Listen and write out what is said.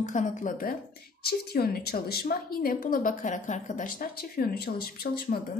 Kanıtladı. Çift yönlü çalışma, yine buna bakarak arkadaşlar çift yönlü çalışıp çalışmadığını